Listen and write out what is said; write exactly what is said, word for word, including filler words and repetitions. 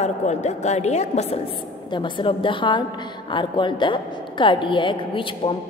Are called the cardiac muscles. The muscle of the heart are called the cardiac, which pump.